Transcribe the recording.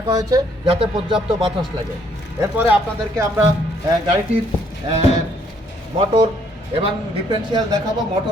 হয়েছে যাতে পর্যাপ্ত বাতাস লাগে। এরপরে আপনাদেরকে আমরা গাড়িটির মোটর এবং ডিফারেন্সিয়াল দেখাবো। মোটর।